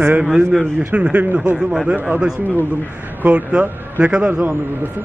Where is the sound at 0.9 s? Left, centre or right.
Right.